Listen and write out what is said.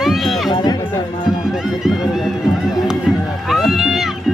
बाजा।